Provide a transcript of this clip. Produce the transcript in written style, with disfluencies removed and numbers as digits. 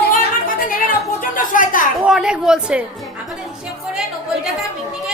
আমার কথা নেবে না, প্রচন্ড শয়তান। ও অনেক বলছে। আমাদের হিসেব করে 90 টাকা পিকনিকে।